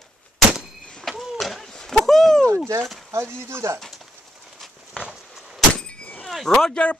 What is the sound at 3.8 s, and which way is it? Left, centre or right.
Bird, centre.